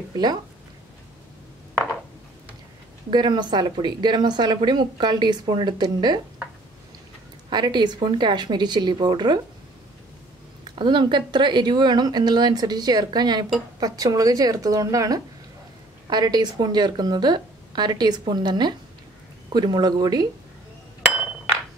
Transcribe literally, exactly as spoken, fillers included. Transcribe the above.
ഗരം മസാലപ്പൊടി ഗരം മസാലപ്പൊടി മുക്കാൽ ടീസ്പൂൺ എടുത്തിട്ടുണ്ട്. അര teaspoon Kashmiri chilli powder. അത് നമുക്ക് എത്ര എരിവ് വേണം എന്നുള്ളതനുസരിച്ച് ചേർക്കാം. ഞാനിപ്പോൾ പച്ചമുളക് ചേർത്തതുകൊണ്ടാണ് അര ടീസ്പൂൺ ചേർക്കുന്നത്. അര ടീസ്പൂൺ തന്നെ കുരുമുളക് പൊടി.